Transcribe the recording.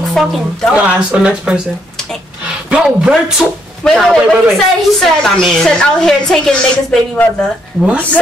Fucking dumb. Nah, so next person. Bro, where to? Wait. He said out here taking niggas' baby mother. What?